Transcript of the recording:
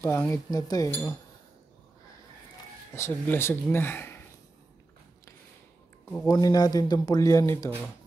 Pangit na to eh. Oh. Lasag-lasag na. Kukunin natin itong pulyan nito.